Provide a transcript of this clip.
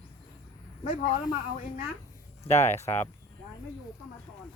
ไม่พอแล้วมาเอาเองนะ ได้ครับ ยายไม่อยู่ก็มาถอน